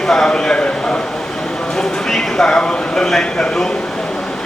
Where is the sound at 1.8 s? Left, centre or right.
Centre.